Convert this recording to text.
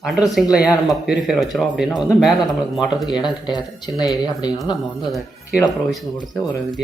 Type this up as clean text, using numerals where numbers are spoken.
Under single ஏன் நம்ம purifier வச்சிரோம் அப்படின்னா வந்து மேலே நம்மளுக்கு மாட்டுறதுக்கு இடம் கிடையாது, சின்ன ஏரியா அப்படிங்கிறனால நம்ம வந்து அதை கீழே ப்ரொவிஷன் கொடுத்து ஒரு.